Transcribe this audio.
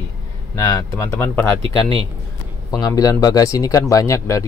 Nah, teman-teman perhatikan nih, pengambilan bagasi ini kan banyak dari